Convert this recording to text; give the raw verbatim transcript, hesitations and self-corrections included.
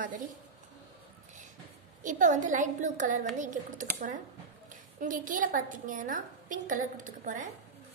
மாதிரி. இப்போ வந்து light blue colour வந்து இங்கே கொடுத்துக்க போகிறேன். இங்கே கீழே பார்த்தீங்கன்னா பிங்க் கலர் கொடுத்துக்க போகிறேன்.